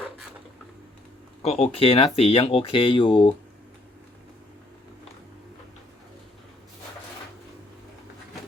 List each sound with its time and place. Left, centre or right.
1.4 s speech: left